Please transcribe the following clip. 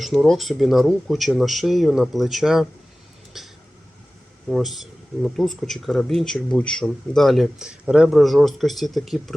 Шнурок собі на руку чи на шию, на плече. Ось, мотузку чи карабінчик, будь-що. Далі ребра жорсткості такі.